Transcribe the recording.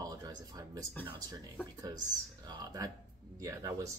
Apologize if I mispronounced your name because that was.